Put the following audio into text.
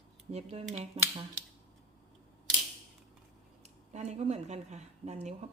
เย็บด้วยแม็กนะคะ ด้านนี้ก็เหมือนกันค่ะ ดันนิ้วเข้า